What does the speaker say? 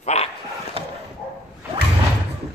Fuck.